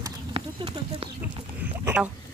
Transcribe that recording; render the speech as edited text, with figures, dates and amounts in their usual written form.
Ow.